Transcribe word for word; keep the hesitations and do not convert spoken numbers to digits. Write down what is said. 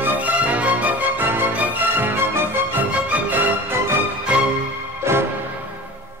(no speech)